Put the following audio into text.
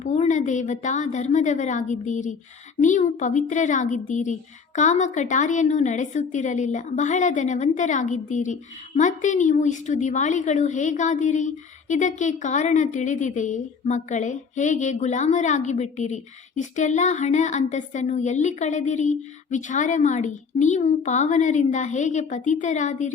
ಸಂಪೂರ್ಣ ದೇವತಾ ಧರ್ಮದವರಾಗಿದ್ದೀರಿ. ನೀವು ಪವಿತ್ರರಾಗಿದ್ದೀರಿ. ಕಾಮ ಕಟಾರಿಯನ್ನು ನಡೆಸುತ್ತಿರಲಿಲ್ಲ. ಬಹಳ ಧನವಂತರಾಗಿದ್ದೀರಿ. ಮತ್ತೆ ನೀವು ಇಷ್ಟು ದಿವಾಳಿಗಳು ಹೇಗಾದಿರಿ? ಇದಕ್ಕೆ ಕಾರಣ ತಿಳಿದಿದೆಯೇ ಮಕ್ಕಳೇ? ಹೇಗೆ ಗುಲಾಮರಾಗಿ ಬಿಟ್ಟಿರಿ? ಇಷ್ಟೆಲ್ಲ ಹಣ ಅಂತಸ್ತನ್ನು ಎಲ್ಲಿ ಕಳೆದಿರಿ? ವಿಚಾರ ಮಾಡಿ. ನೀವು ಪಾವನರಿಂದ ಹೇಗೆ ಪತಿತರಾದಿರಿ?